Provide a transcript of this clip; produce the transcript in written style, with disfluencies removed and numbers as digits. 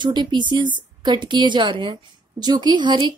छोटे pieces cut किए जा रहे हैं, जो कि हर एक।